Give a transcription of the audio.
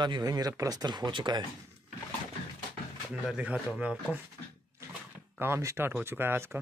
अभी भाई मेरा प्लास्टर हो चुका है, अंदर दिखाता हूँ मैं आपको। काम स्टार्ट हो चुका है आज का।